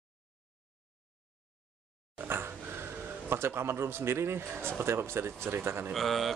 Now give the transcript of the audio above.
Konsep common room sendiri nih seperti apa, bisa diceritakan ini?